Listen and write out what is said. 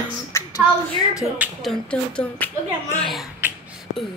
How's your Dun, dun, dun, dun. Look at mine. Yeah.